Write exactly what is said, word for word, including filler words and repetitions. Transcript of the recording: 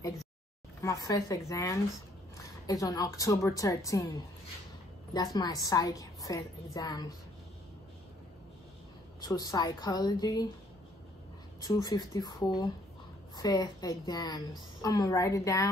My first exams is on October thirteenth. That's my psych first exams. To psychology, two fifty-four first exams. I'm gonna write it down.